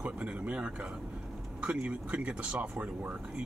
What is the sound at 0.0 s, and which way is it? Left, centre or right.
Speech, right.